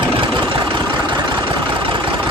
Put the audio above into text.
(no speech)